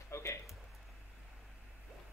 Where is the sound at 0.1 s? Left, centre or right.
Left.